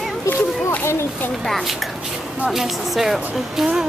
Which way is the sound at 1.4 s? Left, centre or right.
Centre.